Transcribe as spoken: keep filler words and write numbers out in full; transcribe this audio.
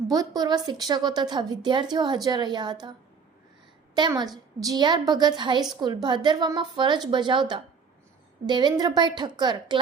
ભૂતપૂર્વ શિક્ષકો તથા વિદ્યાર્થીઓ હાજર રહ્યા હતા. તેમજ જીઆર ભગત હાઈસ્કૂલ ભાદરવામાં ફરજ બજાવતા દેવેન્દ્રભાઈ ઠક્કર.